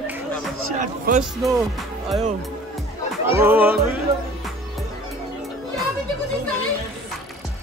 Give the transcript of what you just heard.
First snow. Ayo. Oh.